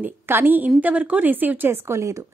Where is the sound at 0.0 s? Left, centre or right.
Right.